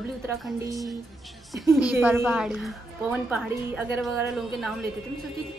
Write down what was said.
उत्तराखंडी, पीपर पहाड़ी, पवन पहाड़ी, अगैरह वगैरह लोगों के नाम लेते थे। मैं सोचती थी।